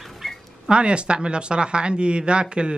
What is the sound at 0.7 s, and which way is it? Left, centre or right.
Speech, right.